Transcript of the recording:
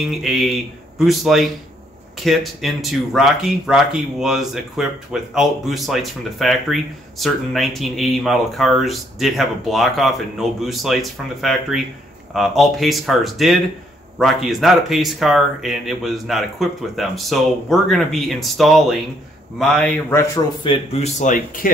A boost light kit into Rocky. Rocky was equipped without boost lights from the factory. Certain 1980 model cars did have a block off and no boost lights from the factory. All pace cars did. Rocky is not a pace car and it was not equipped with them. So we're going to be installing my retrofit boost light kit.